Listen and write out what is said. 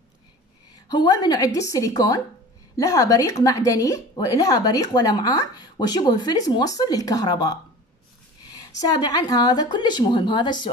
هو من عند السيليكون، لها بريق معدني ولها بريق ولمعان وشبه فلز موصل للكهرباء. سابعا، هذا كلش مهم هذا السؤال.